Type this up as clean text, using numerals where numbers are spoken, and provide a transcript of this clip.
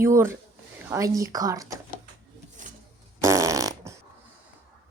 Your ID card.